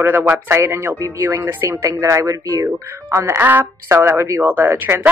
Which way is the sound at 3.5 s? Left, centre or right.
Right.